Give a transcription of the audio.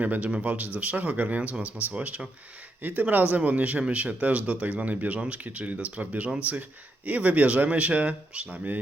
Będziemy walczyć ze wszechogarniającą nas masowością i tym razem odniesiemy się też do tak zwanej bieżączki, czyli do spraw bieżących i wybierzemy się, przynajmniej.